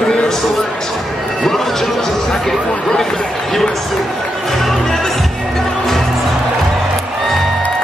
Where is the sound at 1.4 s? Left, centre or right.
Centre.